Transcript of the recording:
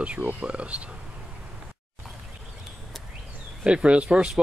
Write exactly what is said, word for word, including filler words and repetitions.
Real fast. Hey friends, first of